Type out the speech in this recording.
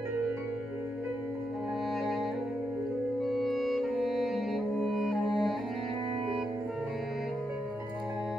(no speech)